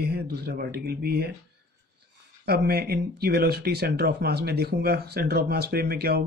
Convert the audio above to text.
है, दूसरा particle B है। अब मैं इनकी velocity centre of mass में देखूंगा। Centre of mass frame में क्या होगी?